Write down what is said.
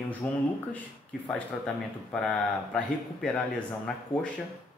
O João Lucas, que faz tratamento para recuperar a lesão na coxa.